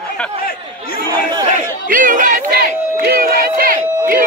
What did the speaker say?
USA! USA! USA!